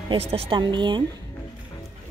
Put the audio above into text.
Estas también.